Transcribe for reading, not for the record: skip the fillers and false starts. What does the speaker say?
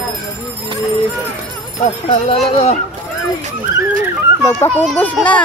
Magpakugos na.